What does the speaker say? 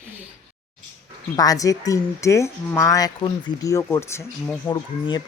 বাজে 3টে, মা এখন ভিডিও করছে, মোহর ঘুমিয়ে।